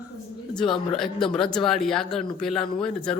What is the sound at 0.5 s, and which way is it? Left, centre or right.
Speech, centre.